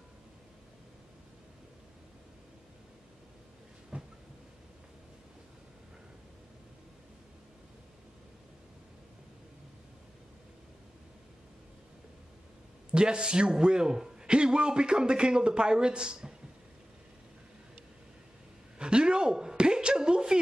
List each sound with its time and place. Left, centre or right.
3.9 s train: right
12.9 s a man's voice: right
18.8 s a sound: right